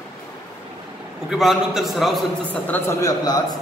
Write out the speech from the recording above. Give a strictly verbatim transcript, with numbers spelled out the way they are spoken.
Okay बाळांनो, तर सराव संच सतरा चालू आहे आपला आज.